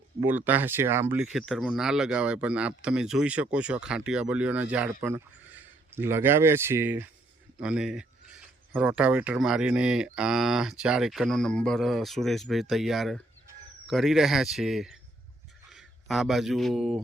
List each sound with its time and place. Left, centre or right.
0.2 s speech: centre
16.0 s speech: centre